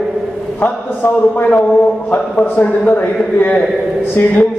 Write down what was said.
10,000 ರೂಪಾಯಿ ನಾವು 10% ಇಂದ ರೈತರಿಗೆ ಸೀಡ್ಲಿಂಗ್ಸ್.